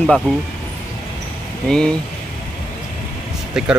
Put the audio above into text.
Bahu. Ini stiker.